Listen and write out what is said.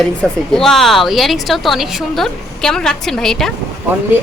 Earrings আছে। Wow, ইয়ারিংসটাও তো অনেক সুন্দর। কেমন রাখছেন ভাই এটা? অনলি।